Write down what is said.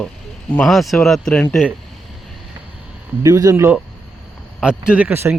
మహాశివరాత్రి అంటే డివిజన్లో అత్యధిక సంఖ్య.